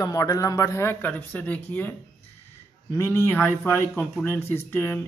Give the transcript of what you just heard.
Model number है, करीब से देखिए, mini hi fi component system।